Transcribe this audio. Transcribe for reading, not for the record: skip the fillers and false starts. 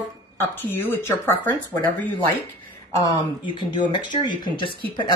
Up to you, it's your preference, whatever you like. You can do a mixture, you can just keep it